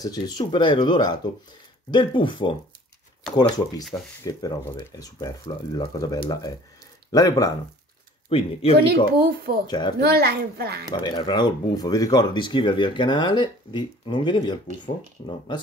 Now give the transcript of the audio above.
C'è il super aereo dorato del Puffo con la sua pista, che però vabbè è superflua, la cosa bella è l'aeroplano. Quindi io con il puffo, certo, non l'aeroplano. Vabbè, l'aeroplano col puffo. Vi ricordo di iscrivervi al canale, di... non viene via il puffo? No, ma